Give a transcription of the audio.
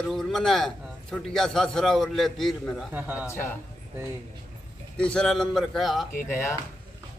जरूर मन्नै, छूट गया सासरा और ले पीर मेरा। अच्छा। सही। तीसरा नंबर कहा। के कहा?